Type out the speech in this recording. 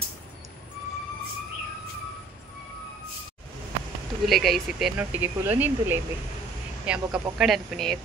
ತೂಲೆ ಗೈಸಿತೆ ಎನ್ನೊಟ್ಟಿಗೆ ಕುಲೋ ನಿಂತುಲೇಂಬೆ. ಯಾನ್ ಬೊಕ ಪೊಕ್ಕಡೆ ಅನ್ಪುನೆ.